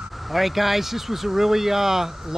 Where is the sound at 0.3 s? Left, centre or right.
Centre.